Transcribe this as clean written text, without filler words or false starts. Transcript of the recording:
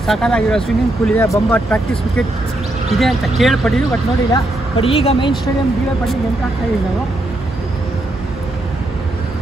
ಸಖತ್ತಾಗಿರೋ swimming pool ಇದೆ, ಬಂಬಾಟ್ practice wicket ಇದೆ ಅಂತ ಕೇಳ್ಪಟ್ಟಿದ್ವಿ, ಬಟ್ ನೋಡಿಲ್ಲ. ಬಟ್ ಈಗ main stadium DY Patil enter ಆಗ್ತಾ ಇದೀವಿ ನಾವು.